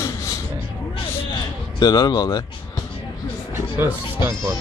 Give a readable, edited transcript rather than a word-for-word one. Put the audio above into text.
Isso é normal, né? Kas skan ko?